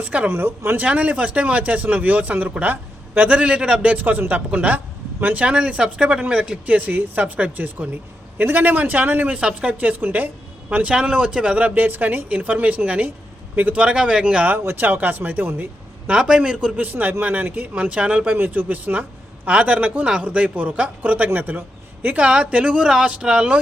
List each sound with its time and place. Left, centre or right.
0.0 s speech: right
0.3 s speech: right
0.8 s speech: right
3.9 s speech: right
9.3 s speech: right
13.8 s speech: centre
14.8 s speech: right
16.0 s speech: centre
16.7 s speech: right
17.7 s speech: right
18.3 s speech: right
22.0 s speech: right